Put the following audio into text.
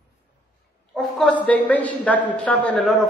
Of course, they mentioned that we travel a lot of